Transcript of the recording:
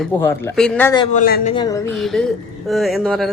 പോകാറില്ല. പിന്നെ അതേപോലെ തന്നെ ഞങ്ങൾ വീട് എന്ന് പറയുന്ന.